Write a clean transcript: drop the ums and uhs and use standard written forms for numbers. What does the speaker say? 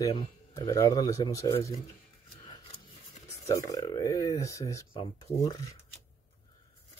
Se llama. Everarda le hacemos R siempre. Está al revés, es Pampur.